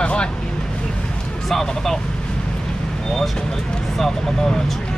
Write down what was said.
快，30腹肚。我是讲你30腹肚来。